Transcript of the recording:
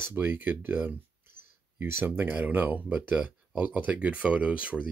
Possibly could use something, I don't know, but I'll take good photos for the